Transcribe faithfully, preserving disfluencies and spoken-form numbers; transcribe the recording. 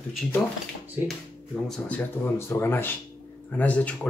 Tuchito, ¿sí? Y vamos a vaciar todo nuestro ganache. Ganache de chocolate.